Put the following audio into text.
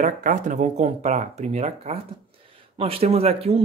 Carta, né? Vamos comprar a primeira carta. Nós temos aqui um